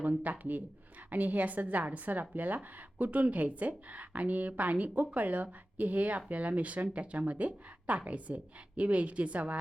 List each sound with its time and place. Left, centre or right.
0.2 s a woman's voice: right